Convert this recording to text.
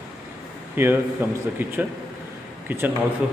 Here comes the kitchen. Kitchen also